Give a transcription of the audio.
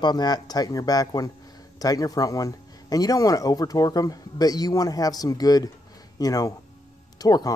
On that, tighten your back one, tighten your front one, and you don't want to over torque them, but you want to have some good, you know, torque on.